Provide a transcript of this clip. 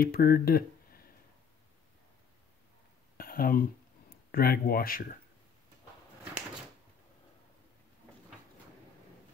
Tapered drag washer.